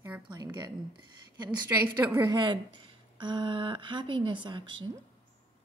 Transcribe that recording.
Airplane getting strafed overhead. Happiness action.